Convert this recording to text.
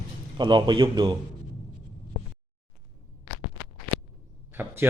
ก็ลองประยุกต์ดู ครับเชือก